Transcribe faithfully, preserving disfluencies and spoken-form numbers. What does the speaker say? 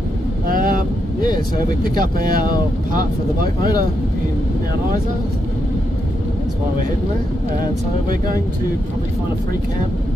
Um, yeah, so we pick up our part for the boat motor in Mount Isa. That's why we're heading there. And so we're going to probably find a free camp.